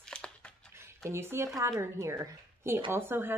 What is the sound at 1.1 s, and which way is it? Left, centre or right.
A woman's voice, right.